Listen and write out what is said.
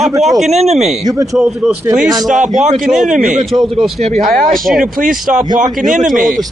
Stop walking into me. You've been told to go stand behind the light. Please stop walking into me. You've been told to go stand behind the light pole. I asked you to please stop walking into me.